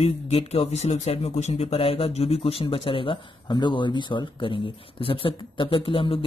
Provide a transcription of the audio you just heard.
Gate के official website में question paper आएगा, जो भी क्वेश्चन बचा रहेगा हम लोग और भी सॉल्व करेंगे। तो तब तक के लिए हम लोग।